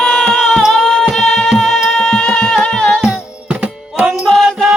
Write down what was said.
অঙ্গ।